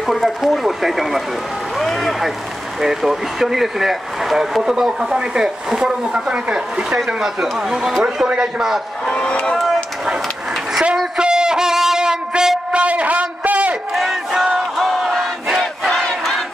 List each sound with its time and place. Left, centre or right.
0.0 s speech: centre
8.3 s speech: centre
9.1 s vehicle: centre
10.7 s a sound: centre
12.8 s a sound: right
13.9 s battle cry: centre
16.1 s crowd: centre